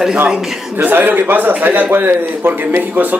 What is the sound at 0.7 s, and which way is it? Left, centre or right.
A man's voice, right.